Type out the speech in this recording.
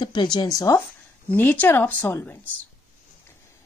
The presence of nature of solvents.